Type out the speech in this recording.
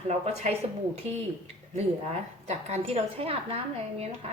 เราก็ใช้สบู่ที่เหลือจากการที่เราใช้อาบน้ำอะไรอย่างเงี้ยนะคะ